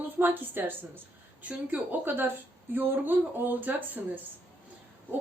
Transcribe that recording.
Unutmak istersiniz. Çünkü o kadar yorgun olacaksınız. O